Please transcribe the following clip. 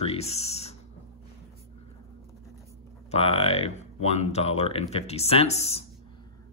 Increase by $1.50.